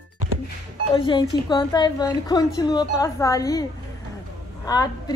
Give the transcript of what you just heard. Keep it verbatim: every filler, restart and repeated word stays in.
Ô, gente, enquanto a Evane continua a passar ali, a